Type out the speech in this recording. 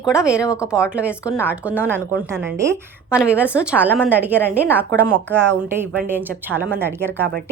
కూడా వేరే ఒక పాట్లో వేసుకుని నాటుకుందాం అని అనుకుంటున్నానండి. మన వివర్స్ చాలామంది అడిగారండి, నాకు కూడా మొక్క ఉంటే ఇవ్వండి అని చెప్పి చాలామంది అడిగారు కాబట్టి.